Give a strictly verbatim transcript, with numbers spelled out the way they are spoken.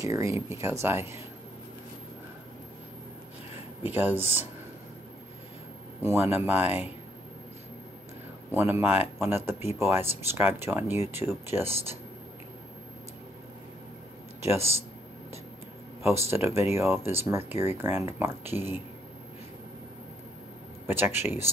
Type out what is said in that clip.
Mercury because I because one of my one of my one of the people I subscribe to on YouTube just just posted a video of his Mercury Grand Marquis, which actually used